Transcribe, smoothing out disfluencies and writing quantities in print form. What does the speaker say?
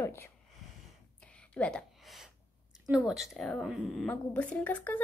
Короче, ребята, ну вот что я вам могу быстренько сказать.